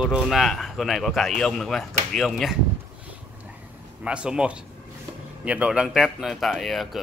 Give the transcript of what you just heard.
Corona, con này có cả ion nữa các bạn, cổng ion nhé. Mã số 1. Nhiệt độ đang test tại cửa.